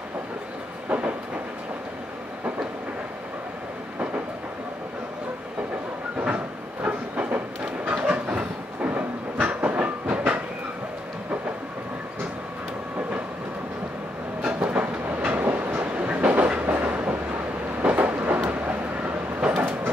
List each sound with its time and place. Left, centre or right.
0.8 s train: right
6.2 s train: right
7.8 s a sound: right
8.8 s train: right
14.5 s train: right
15.4 s train: right
15.9 s train: right
16.6 s train: right
17.8 s thunder: right
18.7 s train: right